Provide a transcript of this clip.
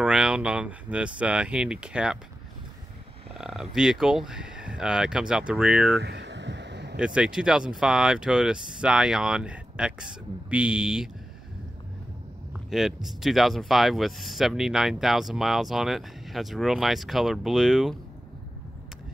Around on this handicap vehicle. It comes out the rear. It's a 2005 Toyota Scion XB. It's 2005 with 79,000 miles on it. Has a real nice color blue.